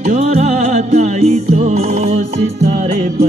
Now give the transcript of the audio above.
जो रात आई तो सितारे।